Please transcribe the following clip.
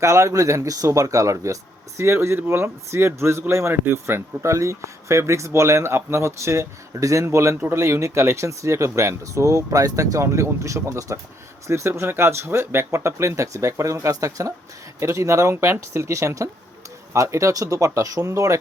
কালারগুলো দেখেন কি সোবার কালার ভিউয়ার্স। সিয়ের ওই যে বললাম, সিয়ের ড্রেসগুলোই মানে different totally, fabrics বলেন, আপনার হচ্ছে ডিজাইন বলেন, totally unique collection. C একটা brand. So price থাকছে অনলি 2950 টাকা। স্লিভসের পোর্শনে কাজ হবে, ব্যাকপার্টটা প্লেন থাকছে, ব্যাকপার্টে কোনো কাজ থাকছে না। এটা হচ্ছে ইনার এবং প্যান্ট, সিল্কি শ্যান্টন। আর এটা হচ্ছে দোপাট্টা, সুন্দর।